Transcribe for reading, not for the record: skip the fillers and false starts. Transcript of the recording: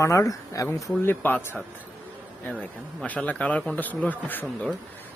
বানার এবং ফুললি 5 হাত। দেখেন মাশাআল্লাহ, কালার কন্ট্রাস্ট গুলো খুব সুন্দর।